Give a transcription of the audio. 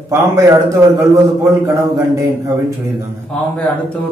பாம்பை அடுத்தவர் கொல்வது போல் கனவு கண்டேன் அப்படின்னு சொல்லியிருக்காங்க. பாம்பை அடுத்தவர்.